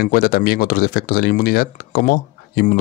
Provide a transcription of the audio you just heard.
En cuenta también otros defectos de la inmunidad como